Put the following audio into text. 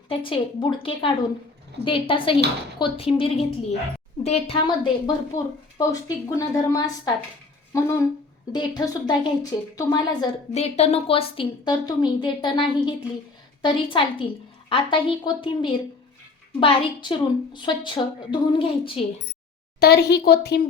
त्याचे बुडके काढून देठासहित कोथिंबीर घेतली आहे. देठामध्ये भरपूर पौष्टिक गुणधर्म असतात, म्हणून देठंसुद्धा घ्यायचे. तुम्हाला जर देठं नको असतील तर तुम्ही देठं नाही घेतली तरी चालतील. आता ही कोथिंबीर बारीक चिरून स्वच्छ धुवून घ्यायची आहे. तर ही कोथिंबीर.